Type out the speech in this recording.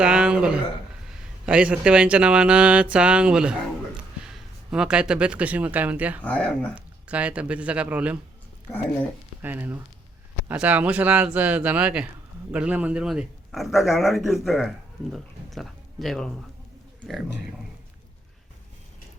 चांग भलं. काही सत्यबाईंच्या नावानं चांग भलं. मग काय तब्येत कशी, मग काय म्हणते? आहे अण्णा. काय तब्येतीचा काय प्रॉब्लेम? काय नाही. काय नाही ना. आता आमोशाला आज जाणार काय गडला मंदिरमध्ये? आता जाणार कीच तर. बरं, चला, जय बाबा. जय बाबा.